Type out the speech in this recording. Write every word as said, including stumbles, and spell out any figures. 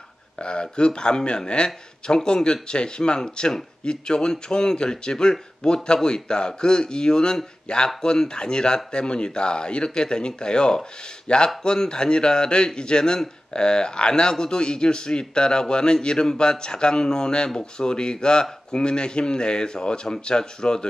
아, 그 반면에 정권교체 희망층 이쪽은 총결집을 못하고 있다. 그 이유는 야권 단일화 때문이다. 이렇게 되니까요. 야권 단일화를 이제는 안 하고도 이길 수 있다라고 하는 이른바 자강론의 목소리가 국민의힘 내에서 점차 줄어들.